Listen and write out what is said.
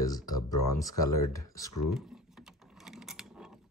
Is a bronze colored screw.